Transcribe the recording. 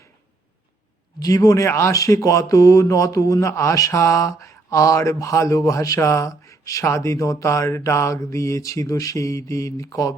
জীবনে আসে কত নতুন আশা আর ভালোবাসা। স্বাধীনতার ডাক দিয়েছিল সেই দিন কবে।